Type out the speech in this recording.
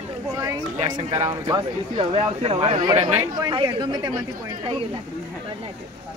Selection કરાવવાનું છે. બસ હવે આવશે, હવે. પડે નહીં. પોઈન્ટ ગમે તેમાંથી પોઈન્ટ.